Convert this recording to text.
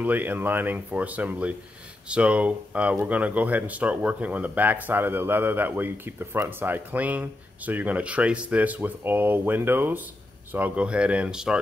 And lining for assembly. So we're gonna go ahead and start working on the back side of the leather. That way you keep the front side clean. So you're gonna trace this with all windows. So I'll go ahead and start.